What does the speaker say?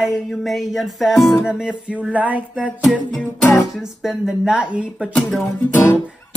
You may unfasten them if you like. That if you passion, spend the night, but you don't fall.